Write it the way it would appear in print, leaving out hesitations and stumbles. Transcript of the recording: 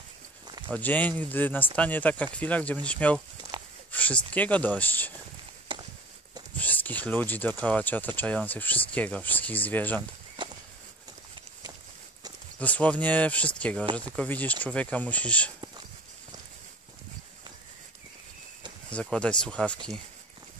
O dzień, gdy nastanie taka chwila, gdzie będziesz miał wszystkiego dość. Wszystkich ludzi dookoła cię otaczających, wszystkiego, wszystkich zwierząt. Dosłownie wszystkiego, że tylko widzisz człowieka, musisz zakładać słuchawki.